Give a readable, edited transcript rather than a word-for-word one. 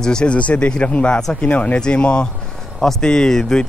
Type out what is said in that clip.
झुसे झुसे देखिराख्नु भएको छ, किनभने चाहिँ म अस्ति दुई।